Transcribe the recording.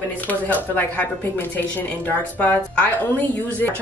And it's supposed to help for like hyperpigmentation and dark spots. I only use it.